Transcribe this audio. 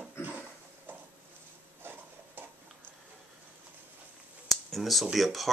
And this will be a